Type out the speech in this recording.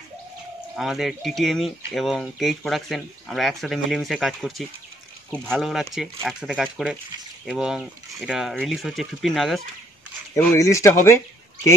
আমাদের টিটিএমই এবং কেইচ প্রোডাকশন আমরা একসাথে মিলেমিশে কাজ করছি, খুব ভালো লাগছে একসাথে কাজ করে। এবং এটা রিলিজ হচ্ছে 15 আগস্ট এবং রিলিজটা হবে।